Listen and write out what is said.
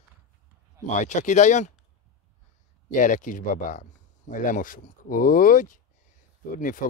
Majd csak ide jön. Gyere, kis babám, majd lemosunk. Úgy. Tudni fog.